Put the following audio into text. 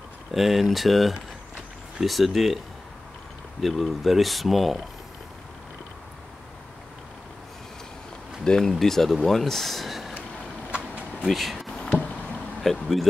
And yesterday they were very small. Then these are the ones which had withered.